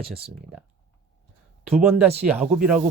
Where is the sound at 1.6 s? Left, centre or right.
Centre.